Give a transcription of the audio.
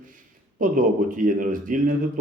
Подобу тіє нероздільне.